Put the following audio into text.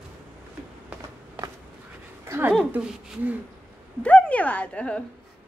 खादतु। धन्यवादः।